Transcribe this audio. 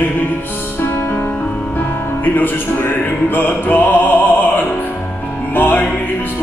He knows his way in the dark. Mine is